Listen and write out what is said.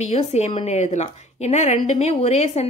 பியும் சேம்னு எழுதலாம். ஏன்னா ரெண்டுமே ஒரே.